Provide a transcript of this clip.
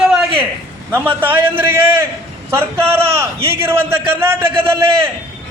ನಮ್ಮ ತಾಯಂದ್ರಿಗೆ ಸರ್ಕಾರ ಈಗಿರುವಂಥ ಕರ್ನಾಟಕದಲ್ಲಿ.